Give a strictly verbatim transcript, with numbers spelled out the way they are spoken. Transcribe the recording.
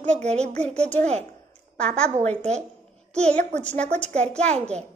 इतने गरीब घर के जो है, पापा बोलते कि ये लोग कुछ ना कुछ करके आएंगे।